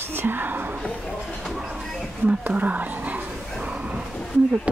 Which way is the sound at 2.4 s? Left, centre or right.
Right.